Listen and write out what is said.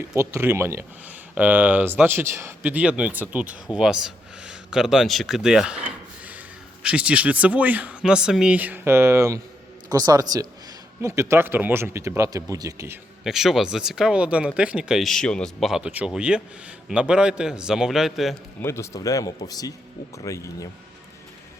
Отримані. Значить, під'єднується тут у вас карданчик іде шестишліцевий на самій косарці. Ну, під трактор можемо підібрати будь-який. Якщо вас зацікавила дана техніка, і ще у нас багато чого є, набирайте, замовляйте, ми доставляємо по всій Україні.